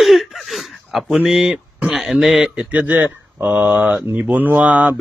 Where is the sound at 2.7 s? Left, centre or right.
Right.